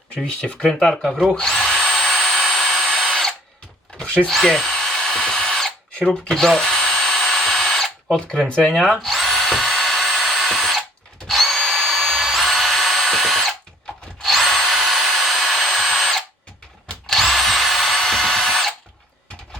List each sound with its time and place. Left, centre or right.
0.1 s speech: left
1.0 s speech: centre
1.4 s drill: centre
3.9 s tools: left
4.3 s drill: centre
5.9 s drill: left
8.9 s drill: centre